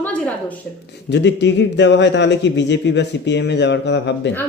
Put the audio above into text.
সমাজের আদর্শের প্রতি। যদি টিকিট দেওয়া হয় তাহলে কি বিজেপি বা সিপিএম এ যাওয়ার কথা ভাববেন?